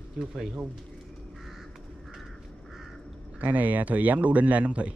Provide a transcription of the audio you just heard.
Chưa phì hung. Cái này Thụy dám đu đinh lên không Thụy?